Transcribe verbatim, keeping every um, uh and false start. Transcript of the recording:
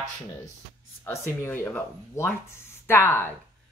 Is a seemingly of a white stag.